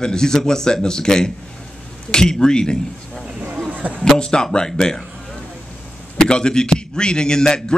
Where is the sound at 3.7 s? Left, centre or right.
Right.